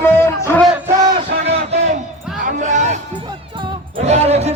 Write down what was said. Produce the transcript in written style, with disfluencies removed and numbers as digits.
শুভেচ্ছা স্বাগতম। আমরা।